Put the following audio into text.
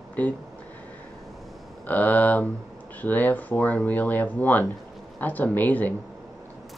Dude. So they have 4 and we only have 1. That's amazing.